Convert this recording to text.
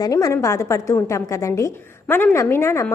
మనం బాధపడుతూ ఉంటాం కదండి. మనం నమ్మినా.